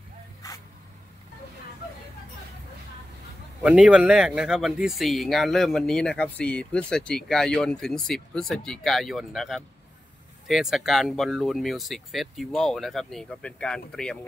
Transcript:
วันนี้วันแรกนะครับ วันที่ 4 งานเริ่มวันนี้นะครับ 4 พฤศจิกายนถึง 10 พฤศจิกายนนะครับ เทศกาลบอลลูน Music Festival นะครับนี่ก็เป็นการเตรียม